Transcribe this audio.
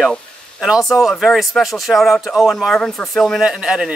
And also a very special shout out to Owen Marvin for filming it and editing.